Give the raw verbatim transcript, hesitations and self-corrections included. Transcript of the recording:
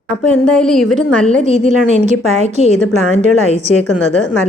അപ്പോൾ എന്തായാലും ഇവർ നല്ല രീതിയിലാണ് എനിക്ക് പാക്ക് ചെയ്ത് പ്ലാന്റുകൾ അയച്ചേക്കുന്നത്. നല്ല.